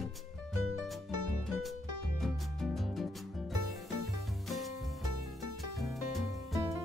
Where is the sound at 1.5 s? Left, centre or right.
Centre.